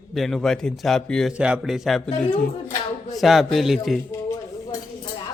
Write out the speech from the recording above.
બેન ઊભાથી ચા પીવે છે, આપણે ચા પી લીધી, ચા પી લીધી.